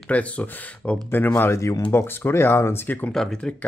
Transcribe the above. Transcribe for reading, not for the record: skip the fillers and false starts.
Prezzo o bene o male di un box coreano, anziché comprarvi tre